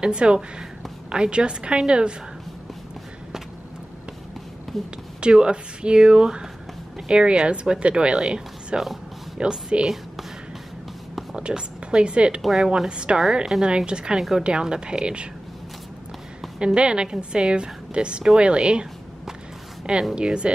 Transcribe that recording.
And so I just kind of do a few areas with the doily. So you'll see, I'll just place it where I want to start, and then I just kind of go down the page. And then I can save this doily and use it.